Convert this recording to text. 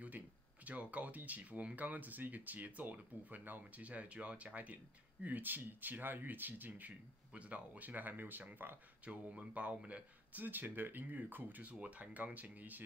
有点比较高低起伏。我们刚刚只是一个节奏的部分，那我们接下来就要加一点乐器，其他的乐器进去。不知道，我现在还没有想法。就我们把我们的之前的音乐库，就是我弹钢琴的一些。